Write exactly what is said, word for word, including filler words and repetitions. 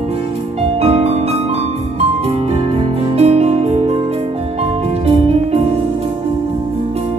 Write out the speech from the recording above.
(no speech)